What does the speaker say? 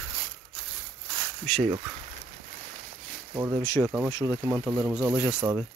Bir şey yok. Orada bir şey yok ama şuradaki mantarlarımızı alacağız tabi.